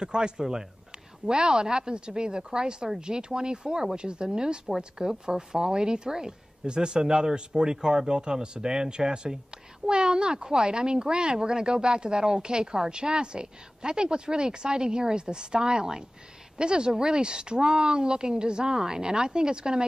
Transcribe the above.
To Chryslerland. Well, it happens to be the Chrysler G24, which is the new sports coupe for fall '83. Is this another sporty car built on a sedan chassis? Well, not quite. I mean, granted, we're going to go back to that old K-car chassis. But I think what's really exciting here is the styling. This is a really strong-looking design, and I think it's going to make